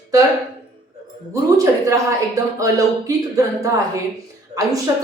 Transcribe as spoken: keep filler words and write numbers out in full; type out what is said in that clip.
तर गुरुचरित्र हा एकदम अलौकिक ग्रंथ आहे. आयुष्य.